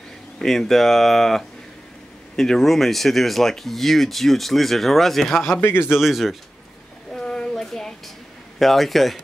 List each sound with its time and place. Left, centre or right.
0.4 s speech: centre
5.6 s a man's voice: left
5.9 s speech: centre
7.2 s a sound: centre
8.5 s speech: centre